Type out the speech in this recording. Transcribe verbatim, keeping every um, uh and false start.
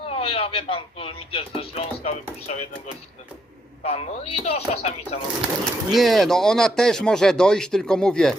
No ja wie pan, tu mi też ze Śląska wypuszczał jeden gość ten pan, no i doszła samica, no. Nie, no ona też może dojść, tylko mówię,